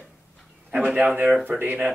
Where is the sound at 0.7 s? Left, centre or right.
Right.